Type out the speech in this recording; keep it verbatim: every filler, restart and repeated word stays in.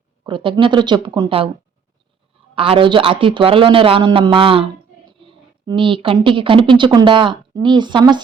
కృతజ్ఞతలు చెప్పుకుంటావు. ఆ రోజు అతి త్వరలోనే రానుందమ్మా. నీ కంటికి కనిపించకుండా నీ సమస్య.